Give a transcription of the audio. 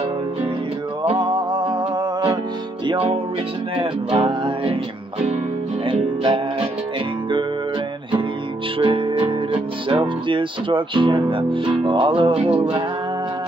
Who you are, your reason and rhyme, and that anger and hatred and self-destruction all around.